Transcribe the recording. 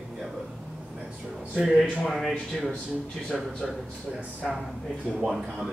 We have an external. So your H1 and H2 are two separate circuits. So Yes. Common H1. So one common.